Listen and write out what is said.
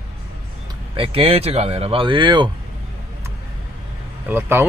Pé quente, galera. Valeu. Ela tá